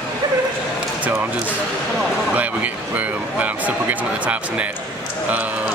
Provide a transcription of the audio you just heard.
So I'm just glad that I'm still progressing with the tops and that.